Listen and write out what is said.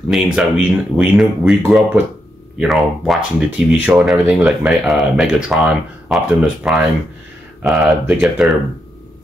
Names that we knew, we grew up with, you know, watching the TV show and everything, like Megatron, Optimus Prime. They get their